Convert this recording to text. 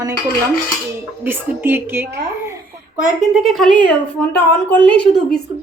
মানে করলাম এই বিস্কুট দিয়ে কেক। কয়েকদিন থেকে খালি ফোনটা অন করলেই শুধু বিস্কুট।